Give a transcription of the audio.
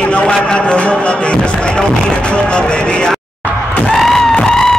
Know I got the hook up, they just wait on me to cook up, baby.